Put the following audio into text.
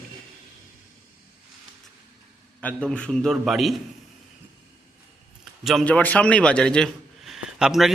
একদম সুন্দর বাড়ি, জমজমাট সামনেই বাজারে। যে আপনার।